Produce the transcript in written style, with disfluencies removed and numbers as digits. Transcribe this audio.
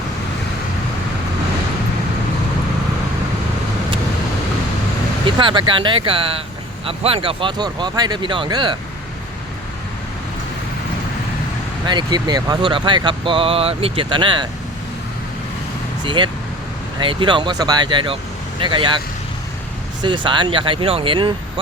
ผิดพลาดประการใดก็ อำพรก็ขอโทษขออภัยเด้อพี่น้องเด้อ ไม่ในคลิปเนี่ยขอโทษอภัยครับบ่มีเจตนา สิเฮ็ด ให้พี่น้องบ่สบายใจดอกแต่ก็อยาก สื่อสารอยากให้พี่น้องเห็น